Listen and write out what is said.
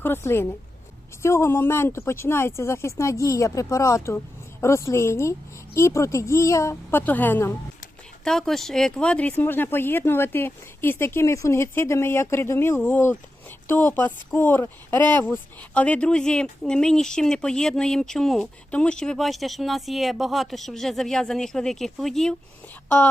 Рослини. З цього моменту починається захисна дія препарату рослині і протидія патогенам. Також квадріс можна поєднувати із такими фунгіцидами, як Ридоміл Голд, Топаз, Скор, Ревус. Але, друзі, ми ні з чим не поєднуємо. Чому? Тому що ви бачите, що в нас є багато що вже зав'язаних великих плодів. А